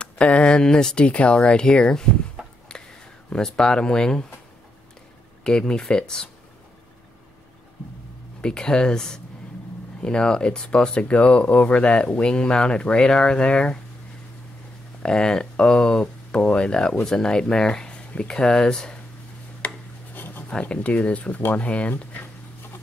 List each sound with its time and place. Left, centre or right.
0.0 s speech: left
2.4 s a sound: centre
2.7 s a sound: centre
3.3 s speech: centre
5.4 s speech: centre
8.4 s speech: centre
15.0 s speech: centre
19.6 s filing: left
20.2 s writing: left
20.6 s speech: left